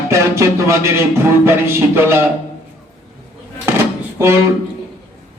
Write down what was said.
একটা হচ্ছে তোমাদের এই ফুলবাড়ি শীতলা স্কুল।